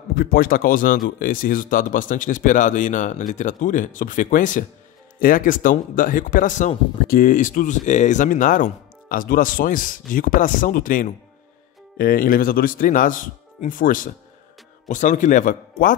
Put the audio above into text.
O que pode estar causando esse resultado bastante inesperado aí na literatura sobre frequência é a questão da recuperação, porque estudos examinaram as durações de recuperação do treino em levantadores treinados em força. Mostraram que leva